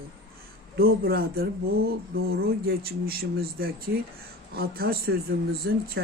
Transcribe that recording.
Dobradır. Bu doğru geçmişimizdeki atasözümüzün.